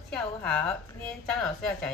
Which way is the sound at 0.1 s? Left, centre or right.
Centre.